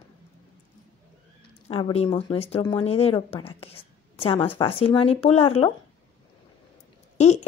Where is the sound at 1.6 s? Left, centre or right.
Left.